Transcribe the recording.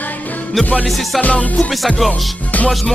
Ne pas laisser sa langue couper sa gorge. Moi je m'en